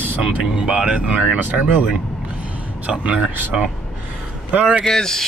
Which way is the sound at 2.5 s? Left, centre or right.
Right.